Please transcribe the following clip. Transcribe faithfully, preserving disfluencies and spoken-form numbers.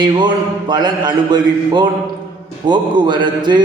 பலன் அனுபவிப்போன், போக்குவரத்து.